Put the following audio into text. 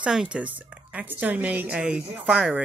Scientist accidentally made a fire.